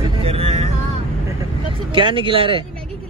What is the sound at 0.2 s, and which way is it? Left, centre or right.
Vehicle, centre.